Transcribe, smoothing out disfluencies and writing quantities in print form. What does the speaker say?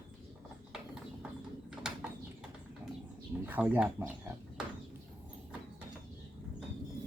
นี่เข้ายากหน่อยครับ